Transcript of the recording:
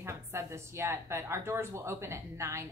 Haven't said this yet, but our doors will open at 9